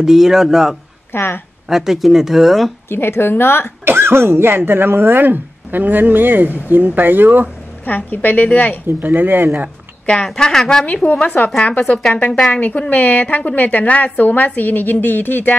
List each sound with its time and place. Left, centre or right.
0.0 s speech: centre
1.1 s a woman's voice: left
1.7 s speech: centre
2.9 s a woman's voice: left
3.8 s speech: right
7.8 s a woman's voice: left
8.8 s speech: right
10.2 s a woman's voice: centre
11.1 s a woman's voice: left